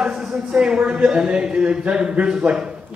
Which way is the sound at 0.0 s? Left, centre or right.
Centre.